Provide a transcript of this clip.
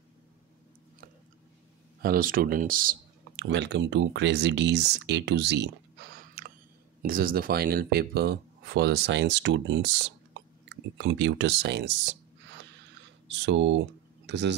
Hello students, welcome to Crazy D's A to Z. This is the final paper for the science students, computer science. So this is